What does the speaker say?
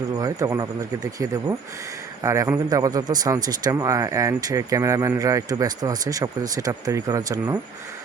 শুরু হয় তখন আপনাদেরকে দেখিয়ে দেবো। আর এখন কিন্তু আপাতত sound system and ক্যামেরাম্যানরা একটু ব্যস্ত আছে সব কিছু সেট আপ তৈরি করার জন্য।